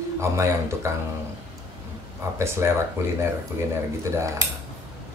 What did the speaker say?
Sama yang tukang apa selera kuliner kuliner gitu dah.